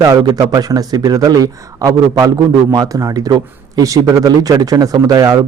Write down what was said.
ಆರೋಗ್ಯ ತಪಾಸಣಾ ಶಿಬಿರದಲ್ಲಿ ಅವರು ಪಾಲ್ಗೊಂಡು ಮಾತನಾಡಿದರು. ಈ ಶಿಬಿರದಲ್ಲಿ ಚಡಚಣ ಸಮುದಾಯ ಆರೋಗ್ಯ.